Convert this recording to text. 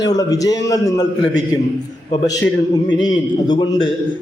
വിജയങ്ങൾ നിങ്ങൾക്ക് ലഭിക്കും. വബശ്ശിരിൽ മുഅ്മിനീൻ, അതുകൊണ്ട്